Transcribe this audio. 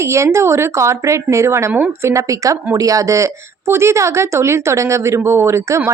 எந்த ஒரு கார்ப்பரேட் நிறுவனமும் விண்ணப்பிக்க முடியாது. புதிதாக தொழில் தொடங்க விரும்புவோருக்கு.